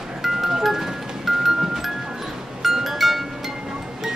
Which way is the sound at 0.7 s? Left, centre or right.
Centre.